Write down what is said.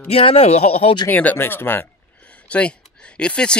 Yeah, I know. Hold your hand up next to mine. See? It fits.